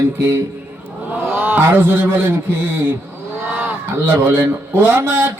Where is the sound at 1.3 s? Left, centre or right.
Centre.